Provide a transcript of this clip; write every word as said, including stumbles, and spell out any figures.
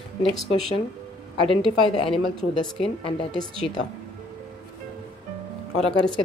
Next question, identify the animal through the skin and that is cheetah. और अगर इसके